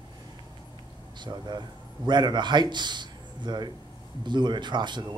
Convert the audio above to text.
So the red are the heights, the blue are the troughs of the